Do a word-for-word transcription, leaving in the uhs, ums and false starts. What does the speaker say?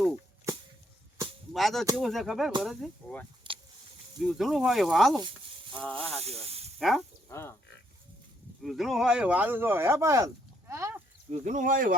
આ તો કેવું છે ખબર ભરતજી? હોવે. દૂધનું હોય વાલ. હા હા, સાચી વાત. હા. હા. દૂધનું હોય વાલ જો હે પાયલ? હા. દૂધનું હોય.